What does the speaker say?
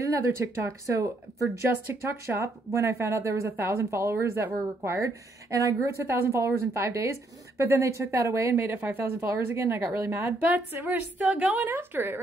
Another TikTok. So for just TikTok Shop, when I found out there was 1,000 followers that were required, and I grew it to 1,000 followers in 5 days, but then they took that away and made it 5,000 followers again. And I got really mad, but we're still going after it.